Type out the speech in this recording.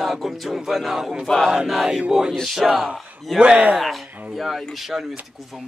Ntago mbyumva, ntago mvaha nayibonye sha we. Ya, ni Shani West kuva.